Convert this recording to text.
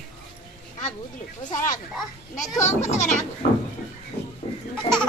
ఆగు, వదులు, ఒకసారి ఆగు. నేను తోముకుంది కానీ ఆగు.